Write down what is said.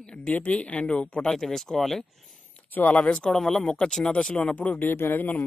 DAP and potash అయితే వేసుకోవాలి. So అలా వేసుకోవడం వల్ల మొక్క చిన్న దశలో ఉన్నప్పుడు డిఏపి అనేది మనం